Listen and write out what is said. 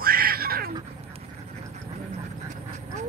(no speech)